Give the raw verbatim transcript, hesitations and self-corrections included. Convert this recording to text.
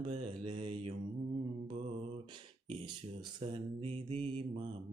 വലയുമ്പോൾ യേശു സന്നിധി മമ.